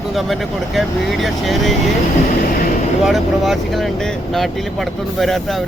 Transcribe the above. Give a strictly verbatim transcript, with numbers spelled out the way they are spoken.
Comment കൊടുക്കുക, video share ചെയ്യുക. ഒരുപാട് പ്രവാസികളുണ്ട് നാട്ടിൽ, പടത്തൊന്നും വരാത്ത. അവർ.